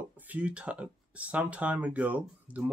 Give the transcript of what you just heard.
Some time ago, the